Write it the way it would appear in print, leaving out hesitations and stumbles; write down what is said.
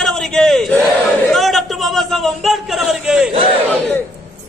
ಅವರಿಗೆ, ಡಾಕ್ಟರ್ ಬಾಬಾ ಸಾಹೇಬ್ ಅಂಬೇಡ್ಕರ್ ಅವರಿಗೆ.